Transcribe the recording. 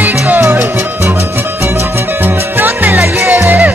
Michael, no te la lleves.